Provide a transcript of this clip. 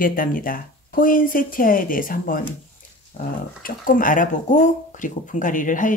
했답니다. 포인세티아에 대해서 한번 조금 알아보고 그리고 분갈이를 할